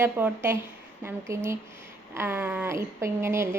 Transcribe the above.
പോട്ടെ, നമുക്കിനി ഇപ്പം ഇങ്ങനെയല്ലേ.